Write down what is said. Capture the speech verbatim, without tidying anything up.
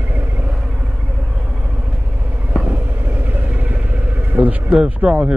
There's, there's strong here.